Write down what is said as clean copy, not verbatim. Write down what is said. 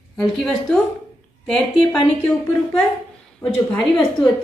हल्की वस्तु तैरती है पानी के ऊपर ऊपर, और जो भारी वस्तु होती